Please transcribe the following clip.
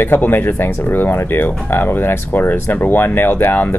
A couple major things that we really want to do over the next quarter is, number one, nail down the